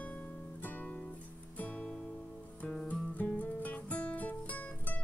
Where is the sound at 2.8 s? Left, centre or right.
Left.